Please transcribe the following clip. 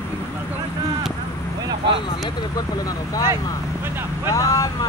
Calma, mete el cuerpo, Leonardo, calma. Calma.